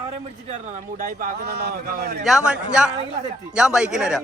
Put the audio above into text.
ഞാൻ ബൈക്കിന് വരാം.